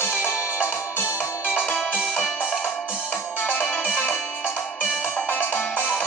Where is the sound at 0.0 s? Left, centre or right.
Left.